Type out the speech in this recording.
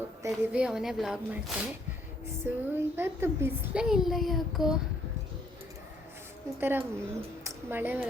ಹೋಗ್ತಾ ಇದ್ದೀವಿ, ಅವನೇ ವ್ಲಾಗ್ ಮಾಡ್ತಾನೆ. ಸೊ ಇವತ್ತು ಬಿಸಿಲೇ ಇಲ್ಲ ಯಾಕೋ, ಒಂಥರ ಮಳೆ.